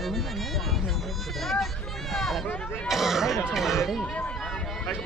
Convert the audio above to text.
But they were tearing them.